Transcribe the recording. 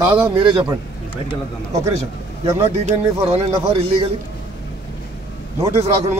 కాదా మీరే చెప్పండి. ఒక నిమిషం. You have not detain me for 1.5 hour illegally. Notice రాకుండా.